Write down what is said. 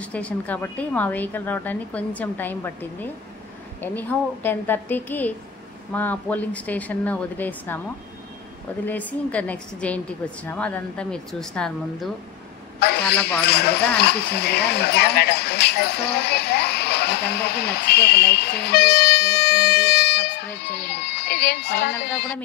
Station కాబట్టి మా vehicle రావడానికి కొంచెం టైం పట్టింది. ఎనీహౌ 10:30కి మా పోలింగ్ స్టేషన్ వదిలేసినాము. వదిలేసి ఇంకా నెక్స్ట్ జేఎన్టీకి వచ్చినాము. అదంతా మీరు చూసినారు ముందు, చాలా బాగుంది కదా, అనిపించింది కదా మీకు కూడా. సో మీకు అందరికీ నచ్చితే ఒక లైక్ చేయండి, షేర్ చేయండి, సబ్స్క్రైబ్ చేయండి. ఫైనల్గా కూడా.